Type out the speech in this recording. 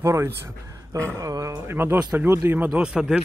Porodica. Ima dosta ljudi, ima dosta dece.